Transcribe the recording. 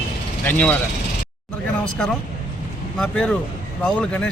ధన్యవాదాలు. అందరికీ నమస్కారం. నా పేరు రావుల గణేష్.